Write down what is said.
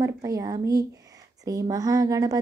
సమర్పయామి. శ్రీ మహాగణపతి.